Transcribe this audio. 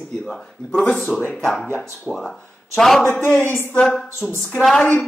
Intitola Il professore cambia scuola. Ciao Bad Taste, subscribe.